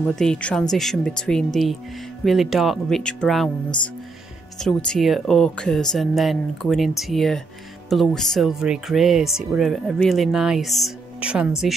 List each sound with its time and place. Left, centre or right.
0.0 s speech: centre
4.6 s speech: centre